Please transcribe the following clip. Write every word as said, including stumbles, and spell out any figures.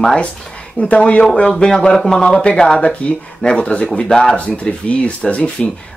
Mais. Então eu, eu venho agora com uma nova pegada aqui, né? Vou trazer convidados, entrevistas, enfim.